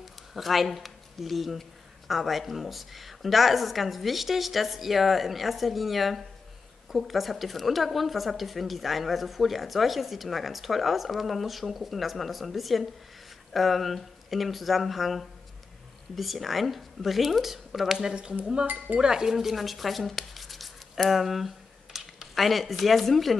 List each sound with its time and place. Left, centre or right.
0.0 s speech: centre
18.4 s speech: right
19.3 s speech: centre